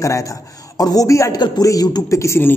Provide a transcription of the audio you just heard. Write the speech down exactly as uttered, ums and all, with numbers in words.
आया था और वो भी आर्टिकल पूरे यूट्यूब पे किसी ने नहीं।